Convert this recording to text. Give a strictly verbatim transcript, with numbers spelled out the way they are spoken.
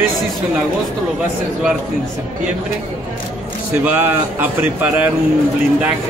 Se hizo en agosto, lo va a hacer Duarte en septiembre. Se va a preparar un blindaje.